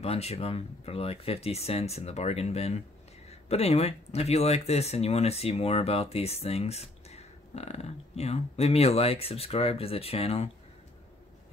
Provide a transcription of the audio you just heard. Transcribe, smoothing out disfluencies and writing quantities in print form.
Bunch of them for like 50 cents in the bargain bin. But anyway, if you like this and you want to see more about these things, you know, leave me a like, subscribe to the channel.